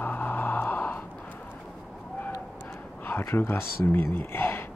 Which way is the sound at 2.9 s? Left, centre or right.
Left.